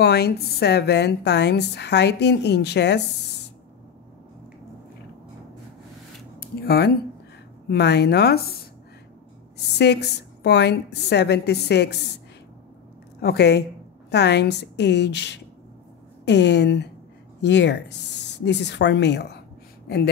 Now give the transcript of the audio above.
0.7 times height in inches, yon, minus 6.76, okay, times age in years. This is for male. And